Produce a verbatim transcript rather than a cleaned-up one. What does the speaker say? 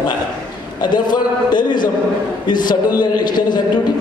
Manner. And therefore, terrorism is certainly an extraneous activity.